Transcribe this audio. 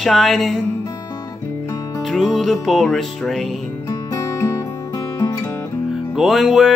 Shining through the pouring rain, going where.